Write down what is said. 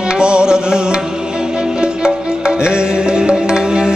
Boradir. Ey.